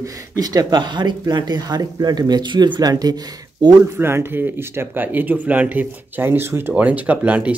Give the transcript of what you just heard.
इस टाइप का हर एक प्लांट है, हर एक plant mature plant है, ओल्ड प्लांट है। इस टाइप का ये जो प्लांट है Chinese sweet orange का प्लांट है।